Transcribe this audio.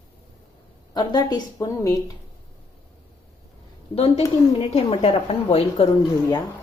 अर्धा टीस्पून मीठ. 2 ते 3 मिनिट हे मटर आपण बॉईल करून घेऊया.